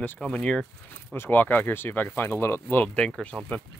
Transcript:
This coming year. I'm just gonna walk out here, see if I can find a little dink or something.